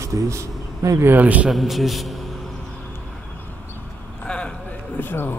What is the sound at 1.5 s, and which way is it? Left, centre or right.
Speech, centre.